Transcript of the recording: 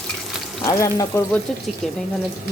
আর রান্না করবো হচ্ছে চিকেন। এখানে।